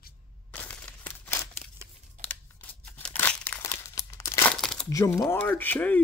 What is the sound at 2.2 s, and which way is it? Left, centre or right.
Tearing, centre.